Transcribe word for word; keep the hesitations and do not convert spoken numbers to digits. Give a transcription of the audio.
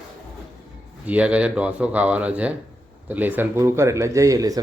જીયા કહે છે ઢોસો ખાવાનો છે, તો લેસન પૂરું કરે એટલે જઈએ લેસન.